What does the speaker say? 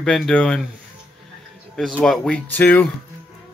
Been doing. This is what, week 2?